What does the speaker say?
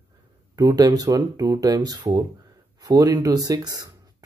2 times 1, 2 times 4, 4 into 6,